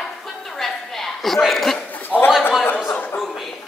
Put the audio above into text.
Put the rest back. Great. All I wanted was a roommate.